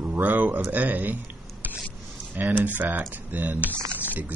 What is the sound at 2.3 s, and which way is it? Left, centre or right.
Speech, right.